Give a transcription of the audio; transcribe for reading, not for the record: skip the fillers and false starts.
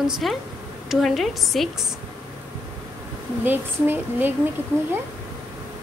है 206। लेग में कितनी है?